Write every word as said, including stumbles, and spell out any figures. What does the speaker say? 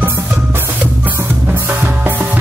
(no speech)